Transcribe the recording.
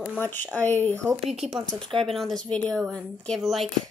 Much. I hope you keep on subscribing on this video and give a like.